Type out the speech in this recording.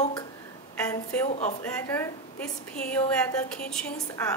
Look and feel of leather. These PU leather keychains are